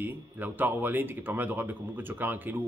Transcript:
Lautaro Valenti, che per me dovrebbe comunque giocare anche lui.